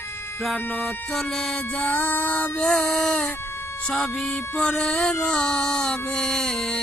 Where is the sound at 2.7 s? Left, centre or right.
Centre.